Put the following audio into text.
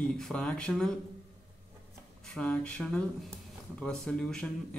ഈ fractional resolution.